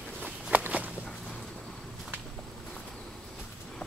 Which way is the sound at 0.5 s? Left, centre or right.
Right.